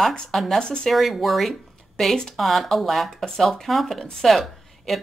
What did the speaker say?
Unnecessary worry based on a lack of self-confidence. So it